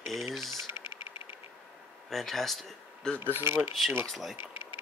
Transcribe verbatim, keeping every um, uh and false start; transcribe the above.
Is fantastic. This, this is what she looks like.